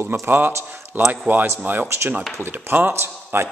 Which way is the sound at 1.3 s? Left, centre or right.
Right.